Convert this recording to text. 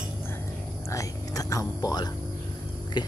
Ai, tak nampak lah. Okey.